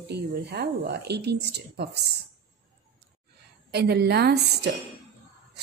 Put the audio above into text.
You will have 18 puffs. In the last